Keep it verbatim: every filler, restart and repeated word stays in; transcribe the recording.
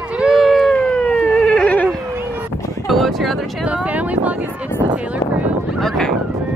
What was your other channel? The family vlog is It's the Taylor Crew. Okay.